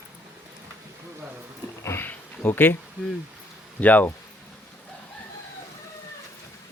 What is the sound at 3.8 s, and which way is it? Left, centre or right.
Speech, left.